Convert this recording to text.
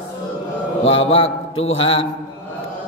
Wa waktuha.